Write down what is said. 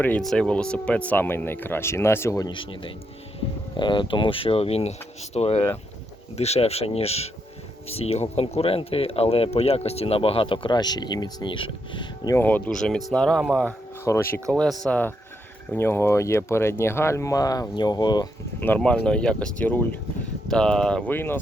Цей велосипед самий найкращий на сьогоднішній день, тому що він стоїть дешевше, ніж всі його конкуренти, але по якості набагато краще і міцніше. В нього дуже міцна рама, хороші колеса, в нього є передні гальма, в нього нормальної якості руль та винос.